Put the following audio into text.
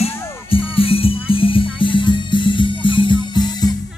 (no speech)